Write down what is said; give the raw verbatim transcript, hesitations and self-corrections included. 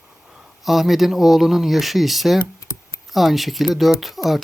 Ahmet'in oğlunun yaşı ise aynı şekilde dört artı.